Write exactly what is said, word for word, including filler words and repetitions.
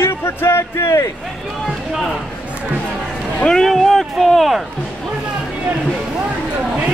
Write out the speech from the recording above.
You protecting? Who do you work for? We're not the enemy. We're your